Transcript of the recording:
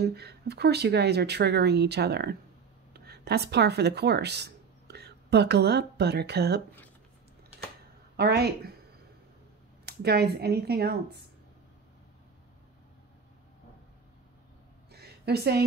Of course you guys are triggering each other. That's par for the course. Buckle up, buttercup. All right. Guys, anything else? They're saying